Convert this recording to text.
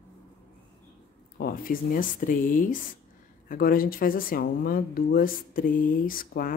Ó, fiz minhas três. Agora, a gente faz assim, ó, uma, duas, três, quatro.